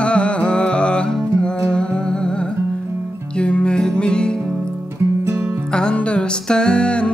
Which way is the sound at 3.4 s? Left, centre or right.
Centre.